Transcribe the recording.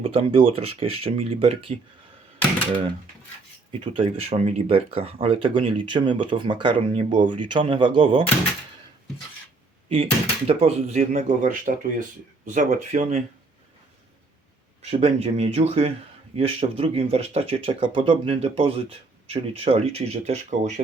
Bo tam było troszkę jeszcze miliberki. I tutaj wyszła miliberka, ale tego nie liczymy, bo to w makaron nie było wliczone wagowo. I depozyt z jednego warsztatu jest załatwiony. Przybędzie miedziuchy. Jeszcze w drugim warsztacie czeka podobny depozyt, czyli trzeba liczyć, że też koło